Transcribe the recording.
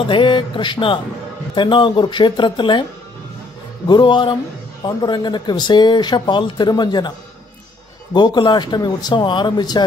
ராதே கிருஷ்ணா. தென்னாங்கூர் க்ஷேத்திரத்தில் குருவாரம் பாண்டுரங்கனுக்கு விசேஷ பால் திருமஞ்சனம். கோகுலாஷ்டமி உற்சவம் ஆரம்பிச்ச.